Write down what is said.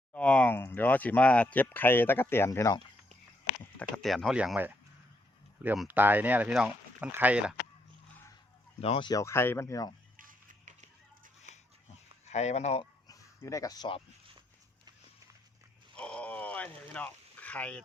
น้องเดี๋ยวสิมาเจ็บไข่ตะกะเตียนพี่น้อง ตะกะเตียนเขาเลี้ยงไว้ เริ่มตายเนี่ยแหละพี่น้องมันไข่ล่ะ เดี๋ยวเสียวไข่มันพี่น้อง ไข่มันเขาอยู่ในกระสอบ โอ้ยพี่น้องไข่